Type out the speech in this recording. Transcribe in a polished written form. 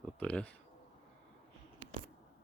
Co to jest?